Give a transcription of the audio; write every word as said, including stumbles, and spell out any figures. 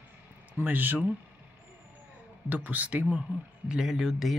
межу допустимого для людини.